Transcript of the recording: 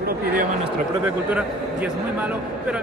Propio idioma, nuestra propia cultura, y es muy malo, pero.